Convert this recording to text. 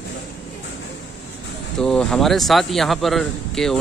तो हमारे साथ यहाँ पर के।